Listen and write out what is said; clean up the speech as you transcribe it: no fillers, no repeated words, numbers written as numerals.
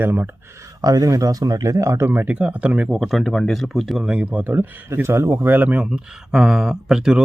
అనమాట. ఆ విధంగా మీరు రాసుకున్నట్లయితే ఆటోమేటిక్గా అతను మీకు ఒక 21 డేస్లో పూర్తిగా లొంగిపోతాడు. చాలు. ఒకవేళ మేము ప్రతిరోజు.